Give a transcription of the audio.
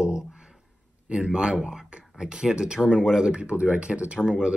In my walk. I can't determine what other people do. I can't determine what other